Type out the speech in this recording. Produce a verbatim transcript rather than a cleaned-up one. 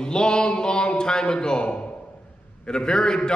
Long, long time ago, in a very